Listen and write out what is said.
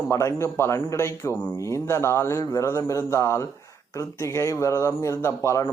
மடங்கு பலன் கிடைக்கும். இந்த நாளில் விரதம் இருந்தால் கிருத்திகை விரதம் இருந்த பலன்.